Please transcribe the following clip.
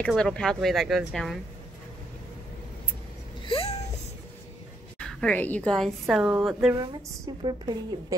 Like a little pathway that goes down. All right, you guys, so the room is super pretty.